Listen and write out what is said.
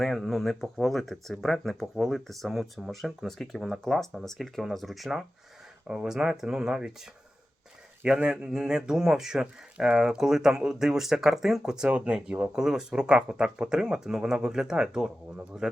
Ну, не похвалити цей бренд, не похвалити саму цю машинку, наскільки вона класна, наскільки вона зручна. Ви знаєте, ну навіть я не думав, що коли там дивишся картинку, це одне діло. Коли ось в руках отак потримати, ну вона виглядає дорого, вона виглядає.